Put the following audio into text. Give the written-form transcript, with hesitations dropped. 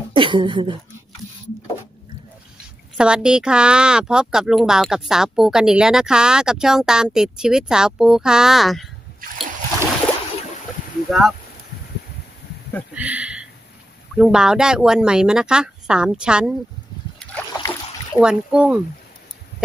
สวัสดีค่ะ พบกับลุงบ่าวกับสาวปูกันอีกแล้วนะคะ กับช่องตามติดชีวิตสาวปูค่ะ ดีครับ ลุงบ่าวได้อวนใหม่มานะคะ3 ชั้น อวนกุ้ง